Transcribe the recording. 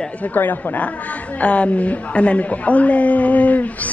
So I've grown up on it. And then we've got olives.